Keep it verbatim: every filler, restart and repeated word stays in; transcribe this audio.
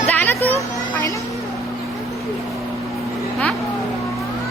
जा ना तू, पाय ना. हा.